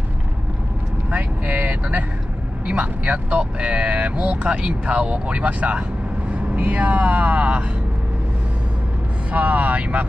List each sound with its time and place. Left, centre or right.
1.1 s vehicle: right
2.6 s speech: right
9.3 s speech: right